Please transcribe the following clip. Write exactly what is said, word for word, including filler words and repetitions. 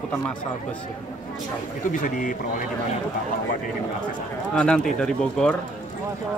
Angkutan massal bus ya. Itu bisa diperoleh di mana tuh, Pak, kalau warga ingin mengakses? Nah, nanti dari Bogor.